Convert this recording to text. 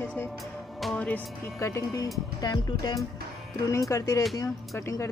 से, और इसकी कटिंग भी time to time pruning करती रहती हूँ, कटिंग।